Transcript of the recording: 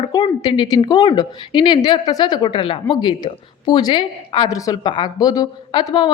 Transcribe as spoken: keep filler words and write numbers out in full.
ಮಾಡ್ಕೊಂಡು ತಿಂಡಿ ತಿನ್ಕೊಂಡು ಇನ್ನೇನು ದೇವ್ರ ಪ್ರಸಾದ ಕೊಟ್ರಲ್ಲ, ಮುಗೀತು. ಪೂಜೆ ಆದರೂ ಸ್ವಲ್ಪ ಆಗ್ಬೋದು ಅಥವಾ.